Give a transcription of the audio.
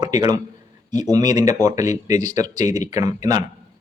കുട്ടികളും ഈ ഉമ്മീദിന്റെ പോർട്ടലിൽ രജിസ്റ്റർ ചെയ്തിരിക്കണം എന്നാണ്.